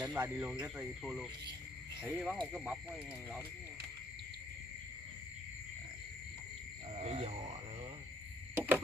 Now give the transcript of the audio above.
Đến bài đi luôn cái tôi thua luôn. Thì bắn một cái bọc nó lộn. Để giò nữa.